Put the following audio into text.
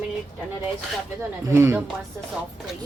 Minute અને rest આપ્યો હતો ને, તો એકદમ મસ્ત સોફ્ટ થઈ ગયું.